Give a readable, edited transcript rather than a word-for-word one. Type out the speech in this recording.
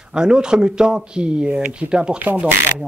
Un autre mutant qui est important dans le variant